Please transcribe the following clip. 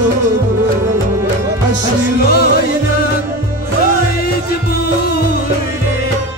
(no speech)